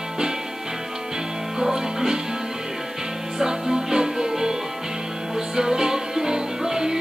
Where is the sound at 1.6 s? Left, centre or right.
Centre.